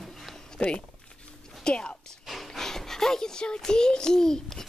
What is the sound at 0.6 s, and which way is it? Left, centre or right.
Speech, left.